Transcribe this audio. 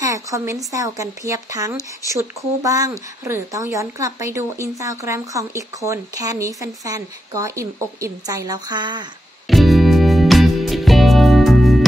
ห่คอมเมนต์แซวกันเพียบทั้งชุดคู่บ้าง หรือต้องย้อนกลับไปดูอินสตาแกรมของอีกคน แค่นี้แฟนๆ ก็อิ่มอกอิ่มใจแล้วค่ะ